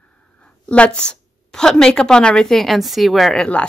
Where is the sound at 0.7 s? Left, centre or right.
Centre.